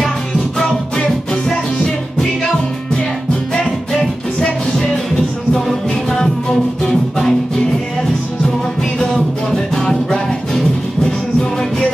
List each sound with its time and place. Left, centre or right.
0.7 s music: left
3.9 s music: centre
9.8 s music: left